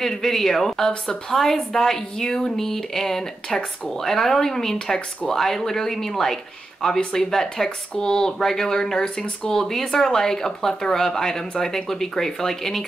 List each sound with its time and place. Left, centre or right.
0.0 s a woman's voice: centre
9.0 s speech: left
9.5 s a woman's voice: centre